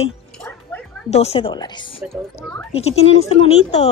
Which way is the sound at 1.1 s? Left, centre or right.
Left.